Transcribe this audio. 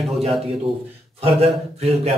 हो जाती है तो फर्दर फ्रीडल।